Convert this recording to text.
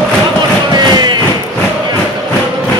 ¡Vamos, Toni!